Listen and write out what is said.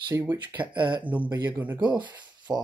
See which number you're going to go for.